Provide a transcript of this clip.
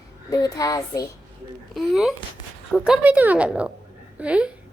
ดูท่าสิ อือฮะ กูก็ไม่นอนละลูกฮะ